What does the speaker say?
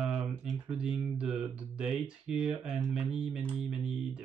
including the date here and many, many, many.